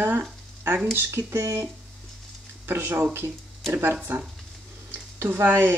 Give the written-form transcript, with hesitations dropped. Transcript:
Агнешките пържолки, ребърца. Това е.